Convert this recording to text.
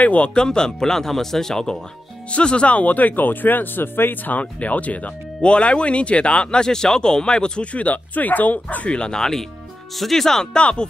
我根本不让他们生小狗啊。事实上，我对狗圈是非常了解的。我来为您解答那些小狗卖不出去的，最终去了哪里。实际上，大部